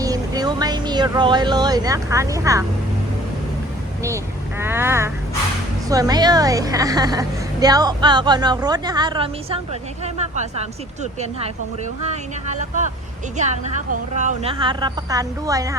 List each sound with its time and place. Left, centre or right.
0.0 s speech: centre
4.6 s a woman's voice: centre